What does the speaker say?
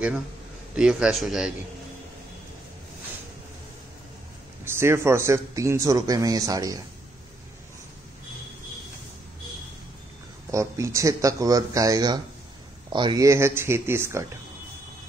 ना तो ये फ्रेश हो जाएगी। सिर्फ और सिर्फ 300 रुपये में ये साड़ी है और पीछे तक वर्क आएगा। और ये है 36 कट।